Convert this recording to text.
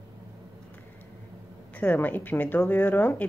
Tığıma ipimi doluyorum.